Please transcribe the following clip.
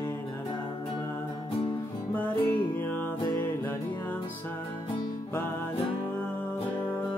Al alma, María de la Alianza, palabra.